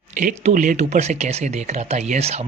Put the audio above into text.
एक तो लेट ऊपर से कैसे देख रहा था। यस, हम।